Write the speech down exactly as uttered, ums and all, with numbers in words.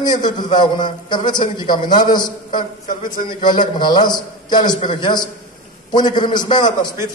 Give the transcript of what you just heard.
Είναι δύο τετράγωνα. Καρδίτσα είναι και οι Καμινάδες, Καρδίτσα είναι και ο Αλιάκ Μαχαλάς και άλλες περιοχές που είναι γκρεμισμένα τα σπίτια.